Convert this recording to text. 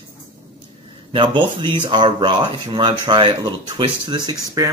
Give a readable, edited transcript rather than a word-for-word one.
Now both of these are raw. If you want to try a little twist to this experiment,